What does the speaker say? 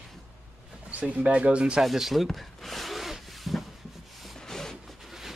Sleeping bag goes inside this loop.